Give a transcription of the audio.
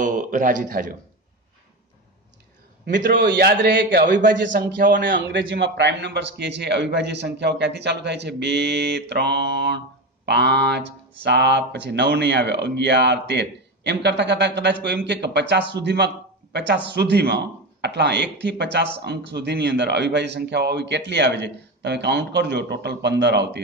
રાજી થાજો. મિત્રો, યાદ રહે કે અવિભાજ્ય સંખ્યાઓને અંગ્રેજીમાં પ્રાઇમ નંબર્સ કહે છે. અવિભાજ્ય સંખ્યાઓ ક્યાંથી ચાલુ થાય છે? 2, 3, 5, 7, પછી 9 નહીં આવે, 11, 13, એમ કરતા કરતા કદાચ કોઈ એમ કે 50 સુધીમાં આટલા 1થી 50 અંક સુધીની અંદર અવિભાજ્ય સંખ્યાઓ આવી કેટલી આવે છે, તમે કાઉન્ટ કરજો, ટોટલ 15 આવતી.